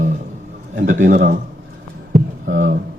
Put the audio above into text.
എന്റർടൈനറാണ്.